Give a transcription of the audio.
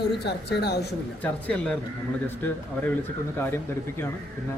ഒരു ചർച്ചയുടെ ആവശ്യമില്ല. ചർച്ചയല്ലായിരുന്നു, നമ്മൾ ജസ്റ്റ് അവരെ വിളിച്ചിട്ടൊന്ന് കാര്യം ധരിപ്പിക്കുകയാണ്. പിന്നെ.